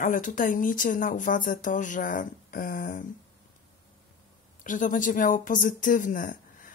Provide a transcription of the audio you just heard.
Ale tutaj miejcie na uwadze to, że to będzie miało pozytywny